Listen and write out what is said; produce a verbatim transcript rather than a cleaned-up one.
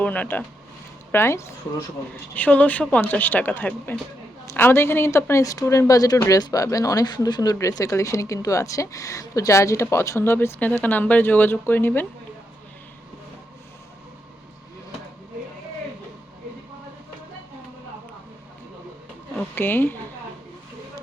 ওড়নাটা। প্রাইস ষোলোশো পঞ্চাশ। ষোলোশো পঞ্চাশ টাকা থাকবে। আমাদের এখানে কিন্তু আপনার স্টুডেন্ট বাজেটও ড্রেস পাবেন, অনেক সুন্দর সুন্দর ড্রেসের কালেকশন কিন্তু আছে। তো যার যেটা পছন্দ হবে স্ক্রিনে থাকা নাম্বারে যোগাযোগ করে নেবেন। ওকে।